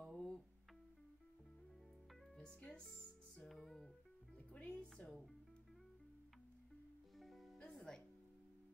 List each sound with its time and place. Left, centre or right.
0.0 s music: centre
2.3 s music: left
3.4 s music: centre
4.6 s a woman's voice: centre
7.2 s music: centre
7.5 s music: centre